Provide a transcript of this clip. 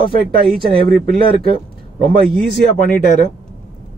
பர்ஃபெக்டாக each and every பில்லருக்கு ரொம்ப ஈஸியாக பண்ணிட்டாரு.